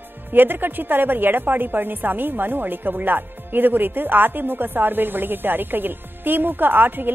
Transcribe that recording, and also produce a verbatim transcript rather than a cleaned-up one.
எதிர்க்கட்சித் தலைவர் எடப்பாடி பழனிசாமி மனு அளிக்கவுள்ளார். இதுகுறித்து அதிமுக சார்பில் வெளியிட்ட அறிக்கையில், திமுக ஆட்சியில்